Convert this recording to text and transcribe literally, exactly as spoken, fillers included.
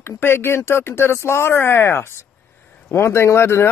pig getting took into the slaughterhouse. One thing led to the